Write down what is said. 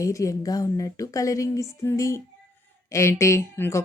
ధైర్యంగా ఉన్నట్టు కలరింగ్ ఇస్తుంది. ఏంటి ఇంకో